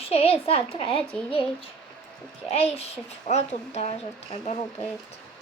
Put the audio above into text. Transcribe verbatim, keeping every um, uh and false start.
Ще за третій ніч. Окей, ще що тут даже треба робити?